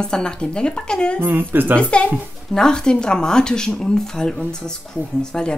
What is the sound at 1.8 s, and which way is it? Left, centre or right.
Speech, centre.